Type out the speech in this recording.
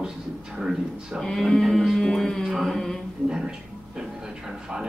Is eternity itself, an endless void of time and energy. It'd be like trying to find